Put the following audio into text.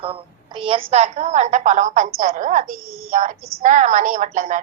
3 years back అంటే పొలం పంచారు. అది ఎవరికి ఇచ్చినా మనీ ఇవ్వట్లేదు మేడం.